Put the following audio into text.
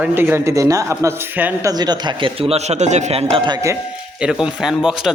Warranty guarantee দেয় না। আপনার ফ্যানটা যেটা থাকে, চুলার সাথে যে ফ্যানটা থাকে, এরকম ফ্যান বক্সটা।